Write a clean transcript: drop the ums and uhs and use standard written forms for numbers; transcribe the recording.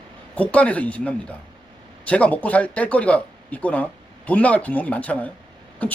곳간에서 인심 납니다. 제가 먹고 살 뗄거리가 있거나 돈 나갈 구멍이 많잖아요. 그럼.